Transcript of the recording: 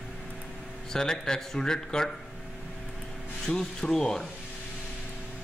Select extruded cut, choose through all.